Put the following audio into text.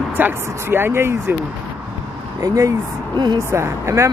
Tax tua ɛnyɛ easy o. Ɛnyɛ easy. Nhu saa. Ɛmɛɛma.